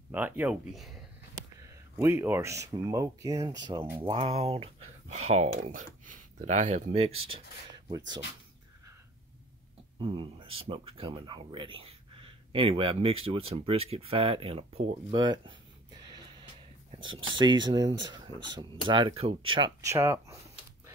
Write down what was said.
Not Yogi. We are smoking some wild hog that I have mixed with some, smoke's coming already. Anyway, I mixed it with some brisket fat and a pork butt and some seasonings and some Zydeco chop chop.